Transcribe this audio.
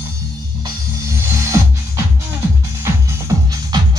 (no speech)